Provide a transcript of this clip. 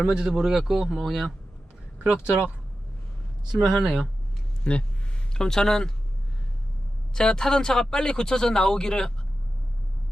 얼마인지도 모르겠고 뭐 그냥 그럭저럭 쓸만하네요. 네. 그럼 저는 제가 타던 차가 빨리 고쳐서 나오기를.